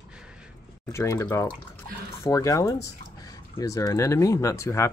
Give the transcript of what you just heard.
Drained about 4 gallons. Here's our anemone, not too happy.